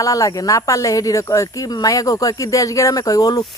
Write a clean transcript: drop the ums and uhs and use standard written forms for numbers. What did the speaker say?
লাগে না পারলে হেডিরে কয় কি মাইয়া গো, কয় কি দেশ গ্রামে কয় অলুক।